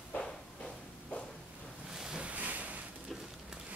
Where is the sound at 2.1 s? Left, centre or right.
Right.